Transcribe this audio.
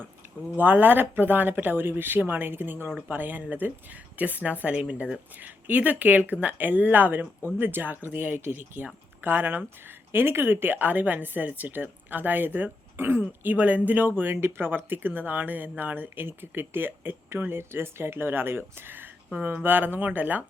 വളരെ പ്രധാനപ്പെട്ട ഒരു വിഷയമാണ് എനിക്ക് നിങ്ങളോട് പറയാനുള്ളത്, ജസ്ന സലീമിന്റെത്. ഇത് കേൾക്കുന്ന എല്ലാവരും ഒന്ന് ജാഗ്രതയായിട്ടിരിക്കുക. കാരണം എനിക്ക് കിട്ടിയ അറിവനുസരിച്ചിട്ട്, അതായത് ഇവൾ എന്തിനോ വേണ്ടി പ്രവർത്തിക്കുന്നതാണ് എന്നാണ് എനിക്ക് കിട്ടിയ ഏറ്റവും ലേറ്റസ്റ്റ് ആയിട്ടുള്ള ഒരു അറിവ്. വേറൊന്നും കൊണ്ടല്ല.